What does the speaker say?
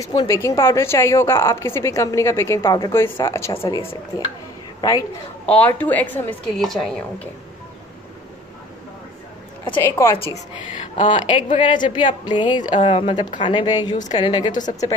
Spoon baking powder चाहिए होगा। आप किसी भी कंपनी का बेकिंग पाउडर को इसका अच्छा सा ले सकती हैं, राइट। और 2 एग्स हम इसके लिए चाहिए होंगे। अच्छा, एक और चीज़, एग वगैरह जब भी आप लें, मतलब खाने में यूज़ करने लगे तो सबसे पहले।